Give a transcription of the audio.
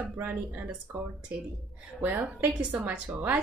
Brani_Teddy. Well, thank you so much for watching.